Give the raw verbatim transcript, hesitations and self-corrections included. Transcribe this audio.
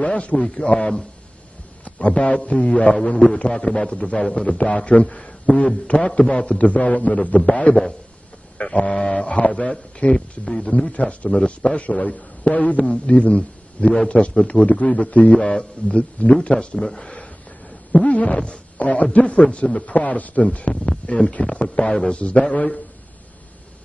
Last week, um, about the, uh, when we were talking about the development of doctrine, we had talked about the development of the Bible, uh, how that came to be, the New Testament especially, well, even, even the Old Testament to a degree, but the, uh, the New Testament. We have uh, a difference in the Protestant and Catholic Bibles, is that right?